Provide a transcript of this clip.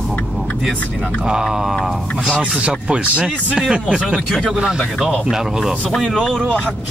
DS3 なんかは。ああ、フランス車っぽいですね。 C3 はもうそれの究極なんだけど、なるほど。そこにロールをはっき